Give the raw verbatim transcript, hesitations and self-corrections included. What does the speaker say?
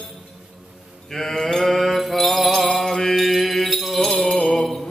Και χαριτο.